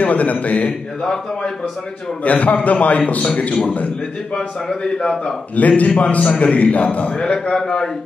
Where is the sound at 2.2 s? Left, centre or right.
Left.